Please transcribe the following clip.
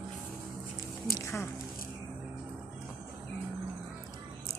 นี่ค่ะ